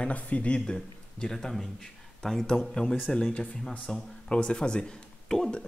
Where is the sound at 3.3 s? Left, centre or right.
Left.